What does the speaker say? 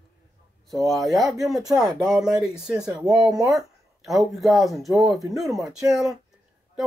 So y'all give them a try. $1.98 at Walmart. I hope you guys enjoy. If you're new to my channel, don't